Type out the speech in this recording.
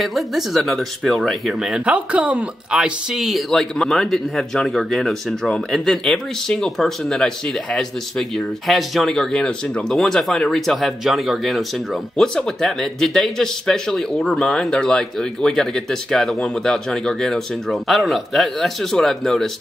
Hey, look, this is another spill right here, man. How come I see, like, mine didn't have Johnny Gargano syndrome, and then every single person that I see that has this figure has Johnny Gargano syndrome? The ones I find at retail have Johnny Gargano syndrome. What's up with that, man? Did they just specially order mine? They're like, we got to get this guy, the one without Johnny Gargano syndrome. I don't know. That's just what I've noticed.